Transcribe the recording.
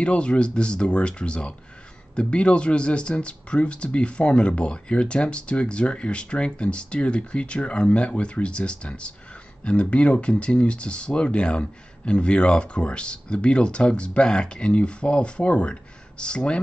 This is the worst result. The beetle's resistance proves to be formidable. Your attempts to exert your strength and steer the creature are met with resistance, and the beetle continues to slow down and veer off course. The beetle tugs back and you fall forward, slamming.